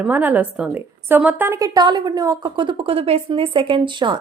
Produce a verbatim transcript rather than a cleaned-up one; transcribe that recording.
అనుమానాలు వస్తుంది. సో మొత్తానికి టాలీవుడ్ ని ఒక్క కుదుపు కుదుపేసింది సెకండ్.